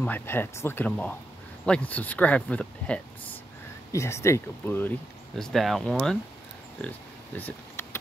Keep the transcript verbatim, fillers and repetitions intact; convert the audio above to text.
My pets, look at them all. Like and subscribe for the pets. Yes, there you go, buddy. There's that one. There's, there's it.